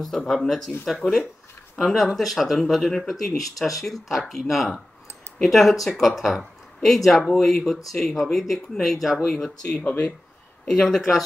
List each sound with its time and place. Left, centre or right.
0.3 s speech: centre
9.3 s speech: centre